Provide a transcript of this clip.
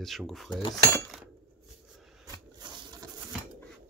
Ist schon gefräst.